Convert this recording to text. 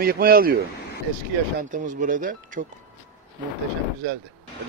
Yıkmaya alıyor. Eski yaşantımız burada çok muhteşem, güzeldi.